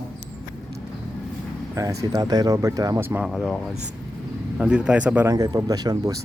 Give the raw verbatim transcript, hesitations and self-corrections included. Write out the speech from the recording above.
Ayan, si Tatay Robert Ramos, mga kalokals. Nandito tayo sa Barangay Poblacion, Bus.